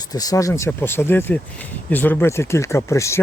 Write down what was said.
Саджанця посадити і зробити кілька прищепок.